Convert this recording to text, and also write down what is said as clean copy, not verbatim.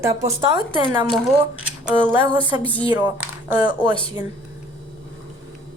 Та поставити на мого Lego Sub-Zero. Ось він.